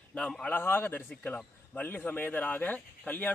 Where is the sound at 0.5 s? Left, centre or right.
Left.